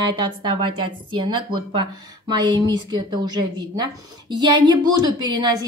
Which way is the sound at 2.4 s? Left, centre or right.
Centre.